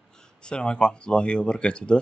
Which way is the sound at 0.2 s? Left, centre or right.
Centre.